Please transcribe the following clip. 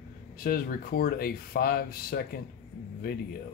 It says record a 5-second video.